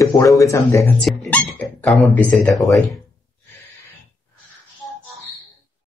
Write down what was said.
পড়েও গেছে, আমি দেখাচ্ছি, কামড় দিছে, দেখো ভাই।